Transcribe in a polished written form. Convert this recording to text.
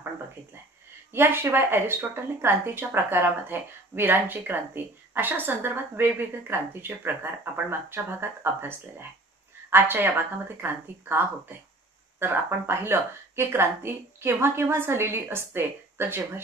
आपण बघितलंय. याशिवाय ॲरिस्टॉटलने क्रांतीच्या प्रकारामध्ये वीरांची क्रांती अशा संदर्भात वेगवेगळे क्रांतीचे प्रकार आपण मागच्या भागात अभ्यासलेले आहे. आजच्या या भागामध्ये क्रांती का होते, तर आपण पाहिलं की क्रांती केव्हा केव्हा झालेली असते, तर जेव्हा